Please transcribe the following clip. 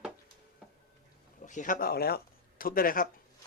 โอเคครับเอาออกแล้ว ทุบได้เลยครับ